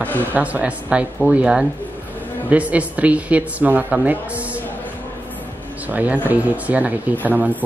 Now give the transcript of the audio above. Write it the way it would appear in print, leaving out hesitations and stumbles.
Makita. So S-type po yan. This is 3 hits mga kamix. So ayan, 3 hits yan. Nakikita naman po.